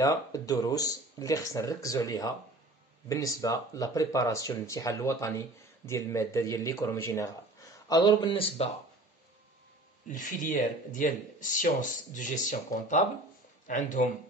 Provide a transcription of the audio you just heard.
الدروس اللي خصنا نركزوا عليها بالنسبة la préparation الامتحان الوطني ديال المادة ديال l'économie générale. Alors بالنسبة لل filière ديال sciences de gestion comptable عندهم.